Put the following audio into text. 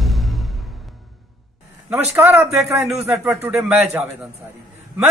नमस्कार, आप देख रहे हैं news network today, मैं जावेद अंसारी। मैं